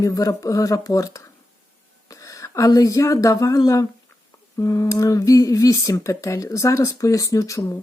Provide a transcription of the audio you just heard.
Рапорт. Але я давала 8 петель. Зараз поясню чому.